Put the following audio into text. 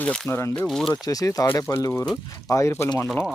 చెప్తున్నారండి. ఊరు వచ్చేసి తాడేపల్లి ఊరు, ఆగిరిపల్లి మండలం.